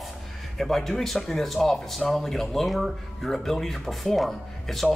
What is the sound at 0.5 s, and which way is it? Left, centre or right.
Speech, centre.